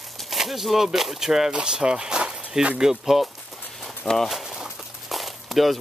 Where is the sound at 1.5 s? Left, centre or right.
Centre.